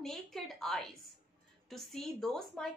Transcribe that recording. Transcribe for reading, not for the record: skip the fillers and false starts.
Naked eyes to see those